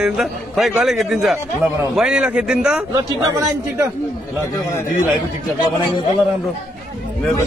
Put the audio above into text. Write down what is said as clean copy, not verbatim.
खै कसले खिचिदिन्छ? बहिनीलाई खिचिदिनु त। ल टिकटक बनाइदिनु, टिकटक। ल दिदी भाइको टिकटक ल बनाइदिनु त, ल राम्रो।